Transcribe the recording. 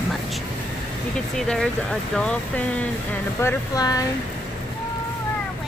Much. You can see there's a dolphin and a butterfly.